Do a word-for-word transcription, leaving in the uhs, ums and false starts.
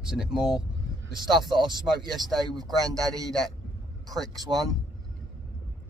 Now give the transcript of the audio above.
In it more. The stuff that I smoked yesterday with Granddaddy, that pricks one.